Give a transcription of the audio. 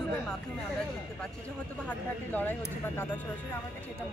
মাধ্যমে আমরা দেখতে পাচ্ছি যে হয়তো বা হাড্ডাহাড্ডি লড়াই হচ্ছে বা কাদা ছোড়াছুড়ি, আমার কাছে এটা।